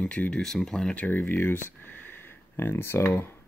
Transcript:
To do some planetary views. And so